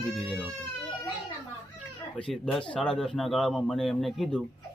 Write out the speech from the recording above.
દીધેલો હતો. પછી 10, 10:30ના ગાળામાં મને એમને કીધું.